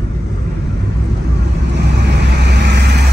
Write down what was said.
(no speech)